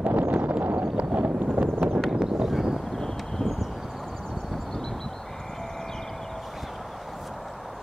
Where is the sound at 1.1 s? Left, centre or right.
Right.